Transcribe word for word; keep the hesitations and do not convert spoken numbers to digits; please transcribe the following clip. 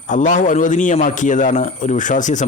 അള്ളാഹു അനുവദനീയമാക്കിയതാണ് ഒരു വിശ്വാസിയെ.